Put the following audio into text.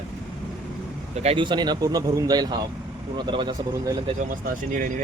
तर काही दिवसांनी ना पूर्ण भरून जाईल हा पूर्ण दरवाजा असं भरून जाईल आणि त्याच्यावर मस्त असे निळे निळे.